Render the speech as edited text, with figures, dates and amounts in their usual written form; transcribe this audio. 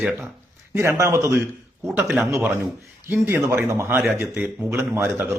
ചേട്ടാ. ഇനി രണ്ടാമത്തത്, കൂട്ടത്തിൽ അങ്ങ് പറഞ്ഞു ഇന്ത്യ എന്ന് പറയുന്ന മഹാരാജ്യത്തെ മുഗളന്മാര് തകർത്തു.